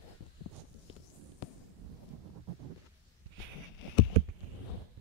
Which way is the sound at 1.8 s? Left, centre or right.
Right.